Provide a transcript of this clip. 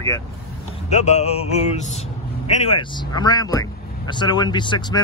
Forget the Bose. Anyways, I'm rambling. I said it wouldn't be 6 minutes.